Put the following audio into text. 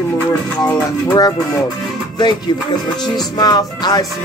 Maroon Paulette forevermore. Thank you, because when she smiles, I smile.